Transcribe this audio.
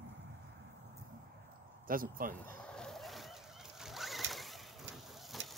Doesn't fund.